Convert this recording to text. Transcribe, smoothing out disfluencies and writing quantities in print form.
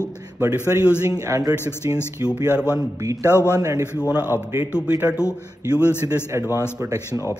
But if you're using Android 16's QPR1 Beta 1 and if you want to update to Beta 2, you will see this advanced protection option.